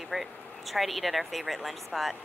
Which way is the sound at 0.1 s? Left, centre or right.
Centre.